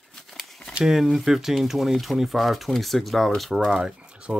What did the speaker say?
10, 15, 20, 25, $26 for ride. So